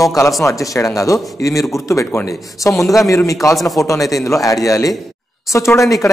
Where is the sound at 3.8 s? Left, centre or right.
Left.